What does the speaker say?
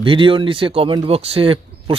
ভিডিওর নিচে কমেন্ট বক্সে।